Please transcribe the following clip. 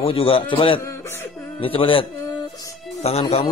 Kamu juga, coba lihat. Ini coba lihat. Tangan kamu.